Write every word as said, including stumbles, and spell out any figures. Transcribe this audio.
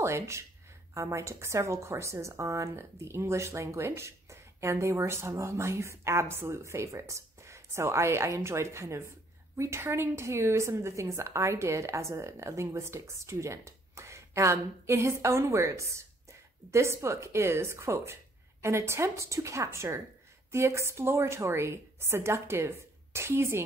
College, um, I took several courses on the English language, and they were some of my absolute favorites. So I, I enjoyed kind of returning to some of the things that I did as a, a linguistics student. Um, in his own words, this book is, quote, an attempt to capture the exploratory, seductive, teasing,